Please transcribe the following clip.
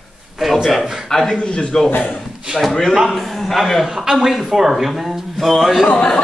Hey, what's up? I think we should just go home. Like, really? I'm waiting for a real man. Oh, are you?